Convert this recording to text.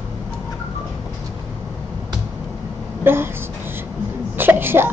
Let's check it out.